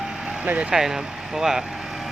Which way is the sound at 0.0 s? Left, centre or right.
Centre.